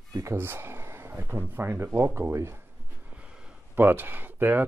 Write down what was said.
because I couldn't find it locally. But that